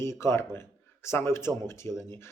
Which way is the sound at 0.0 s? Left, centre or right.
Left.